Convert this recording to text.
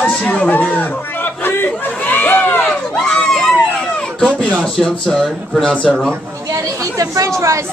Over here. Kobayashi, I'm sorry, pronounced that wrong. You gotta eat the French fries.